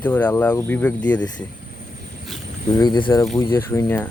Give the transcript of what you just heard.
পারে, আল্লাহ বিবেক দিয়ে দিছে, বিবেক দিয়েছে, এরা বুঝে শুই না।